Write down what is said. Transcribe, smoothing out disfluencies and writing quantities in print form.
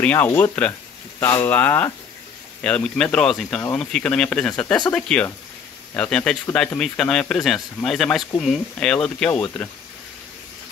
Porém a outra, que tá lá, ela é muito medrosa, então ela não fica na minha presença. Até essa daqui, ó. Ela tem até dificuldade também de ficar na minha presença, mas é mais comum ela do que a outra.